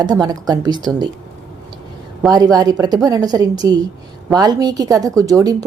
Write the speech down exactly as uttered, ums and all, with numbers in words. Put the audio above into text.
కథ మనకు కనిపిస్తుంది. వారి వారి ప్రతిభననుసరించి వాల్మీకి కథకు జోడింపు.